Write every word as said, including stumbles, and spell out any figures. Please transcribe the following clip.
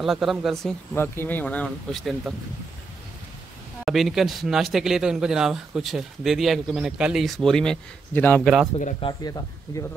अल्लाह करम करसी, बाकी में ही होना है कुछ दिन तक। अब इनके नाश्ते के लिए तो इनको जनाब कुछ दे दिया है, क्योंकि मैंने कल ही इस बोरी में जनाब ग्रास वगैरह काट लिया था। मुझे पता।